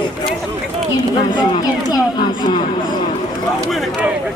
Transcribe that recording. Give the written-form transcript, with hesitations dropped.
Unicorn Sounds.